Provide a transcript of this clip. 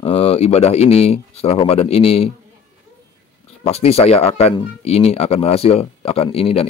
ibadah ini, setelah Ramadan ini, pasti saya akan ini, akan berhasil, akan ini dan.